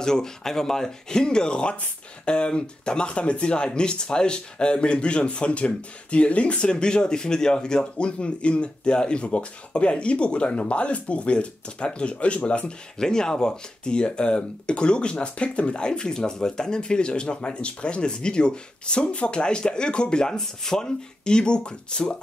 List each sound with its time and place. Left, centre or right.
0.0 s speech: centre
13.0 s speech: centre